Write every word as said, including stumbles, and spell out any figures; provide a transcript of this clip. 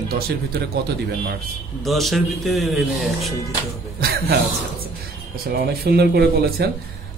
দশের ভিতরে কত দিবেন মার্কস? দশের ভিতরে একশোই দিতে হবে। আচ্ছা আচ্ছা, আসলে অনেক সুন্দর করে বলেছেন।